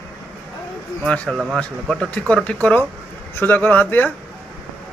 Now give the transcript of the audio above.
মাশাআল্লাহ মাশাআল্লাহ। ঘরটা ঠিক করো, ঠিক করো, সোজা করো হাত দিয়া।